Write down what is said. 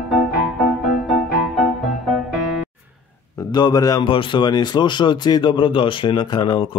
Dobar dan, poštovani slušalci, dobrodošli na kanal.